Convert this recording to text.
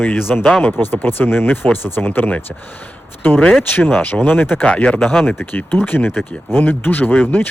І зондами, просто про це не форсяться в інтернеті. В Туреччина ж вона не така, і Ердоган не такий, і турки не такі. Вони дуже войовничі.